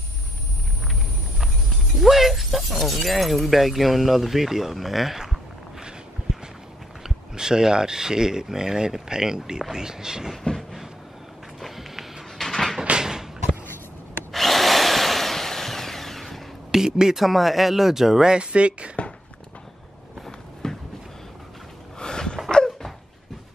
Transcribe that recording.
What's on, gang? We back again with another video, man. I'm show y'all the shit, man. They done painted this bitch and shit. This bitch talking about that little Jurassic.